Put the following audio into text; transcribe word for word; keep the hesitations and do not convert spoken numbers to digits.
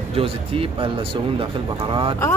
جوز التيب اللي يسوون داخل بهارات.